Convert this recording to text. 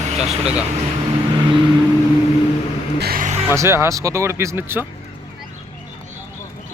400 টাকা। মাসে হাঁস কত করে পিস নিচ্ছ?